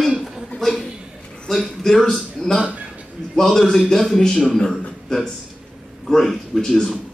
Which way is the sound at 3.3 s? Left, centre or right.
Centre.